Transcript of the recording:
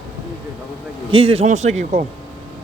কি যে সমস্যা কি কম?